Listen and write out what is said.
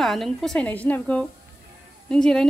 नों फसायनायसै ना बेखौ नों जिरायनो।